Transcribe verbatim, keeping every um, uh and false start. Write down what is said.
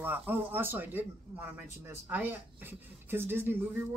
Oh, also, I did want to mention this. I, because Disney Movie Awards.